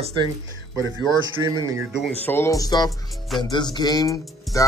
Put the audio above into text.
But if you are streaming and you're doing solo stuff, then this GameDAC